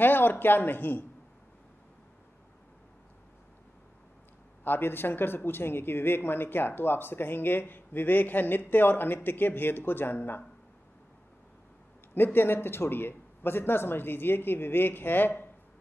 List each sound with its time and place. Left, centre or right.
0.0 s speech: left
4.6 s speech: left
12.1 s speech: left